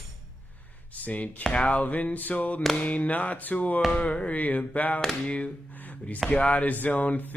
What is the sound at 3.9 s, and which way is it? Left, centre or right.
Music, left.